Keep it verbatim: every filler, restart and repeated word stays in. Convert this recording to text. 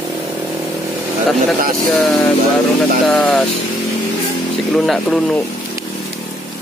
Baru netas, ya, baru netas. Si kelunak kelunuk.